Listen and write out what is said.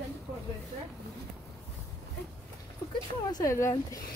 Por detrás. Un poquito más adelante.